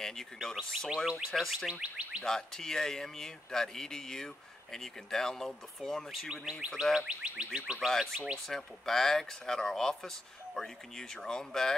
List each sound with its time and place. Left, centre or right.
0.0 s speech: centre
1.7 s chirp tone: centre
2.2 s speech: centre
6.2 s chirp tone: centre
6.8 s speech: centre
7.1 s chirp tone: centre
7.9 s speech: centre